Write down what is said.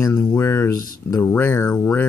And where's the rare